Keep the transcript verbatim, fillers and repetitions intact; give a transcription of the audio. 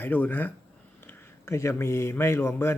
ดูนะฮะ ก็จะมีไม่รวมเบิ้ล